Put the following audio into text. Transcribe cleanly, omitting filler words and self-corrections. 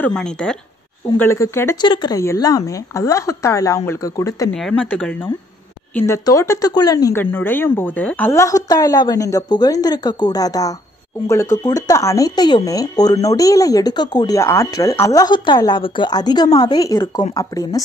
ஒரு மனிதர், உங்களுக்கு கிடைச்சிருக்கிற எல்லாமே அல்லாஹு தாலா உங்களுக்கு கொடுத்த நியமத்துகள்னும், இந்த தோட்டத்துக்குள்ள நீங்க நுழையும் போது அல்லாஹு தாலாவை நீங்க புகழ்ந்திருக்க கூடாதா? உங்களுக்கு கொடுத்த அனைத்தையுமே ஒரு நொடியில எடுக்கக்கூடிய ஆற்றல் அல்லாஹு தாலாவுக்கு அதிகமாவே இருக்கும் அப்படின்னு.